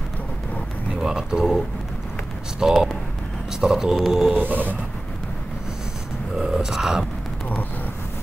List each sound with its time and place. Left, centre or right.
0.9 s speech: centre
2.6 s speech: centre
4.4 s a sound: right
6.4 s speech: centre